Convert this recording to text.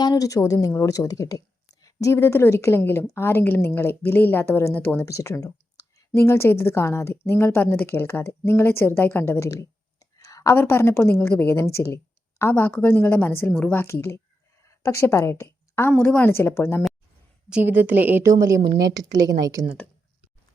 ഞാനൊരു ചോദ്യം നിങ്ങളോട് ചോദിക്കട്ടെ. ജീവിതത്തിൽ ഒരിക്കലെങ്കിലും ആരെങ്കിലും നിങ്ങളെ വിലയില്ലാത്തവർ എന്ന് തോന്നിപ്പിച്ചിട്ടുണ്ടോ? നിങ്ങൾ ചെയ്തത് കാണാതെ, നിങ്ങൾ പറഞ്ഞത് കേൾക്കാതെ നിങ്ങളെ ചെറുതായി കണ്ടവരില്ലേ? അവർ പറഞ്ഞപ്പോൾ നിങ്ങൾക്ക് വേദനിച്ചില്ലേ? ആ വാക്കുകൾ നിങ്ങളുടെ മനസ്സിൽ മുറിവാക്കിയില്ലേ? പക്ഷെ പറയട്ടെ, ആ മുറിവാണ് ചിലപ്പോൾ നമ്മെ ജീവിതത്തിലെ ഏറ്റവും വലിയ മുന്നേറ്റത്തിലേക്ക് നയിക്കുന്നത്.